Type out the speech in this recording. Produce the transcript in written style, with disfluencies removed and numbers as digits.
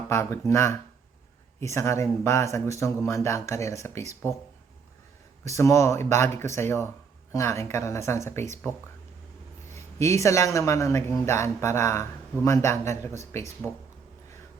Pagod na. Isa ka rin ba sa gustong gumanda ang karera sa Facebook? Gusto mo, ibahagi ko sa iyo ang aking karanasan sa Facebook. Iisa lang naman ang naging daan para gumanda ang karera ko sa Facebook.